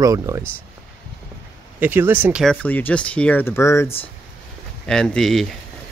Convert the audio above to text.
Road noise. If you listen carefully, you just hear the birds and the